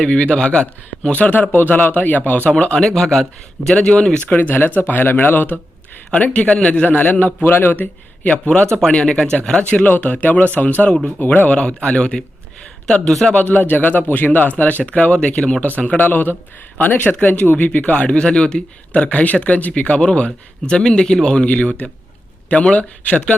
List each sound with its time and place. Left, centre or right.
0.0 s a man's voice: left
2.6 s speech: centre
4.3 s a man's voice: left
6.1 s a man's voice: left
8.3 s speech: left
9.6 s a man's voice: left; by 13.3 s centre
13.3 s a man's voice: left
15.6 s a man's voice: left
19.0 s speech: left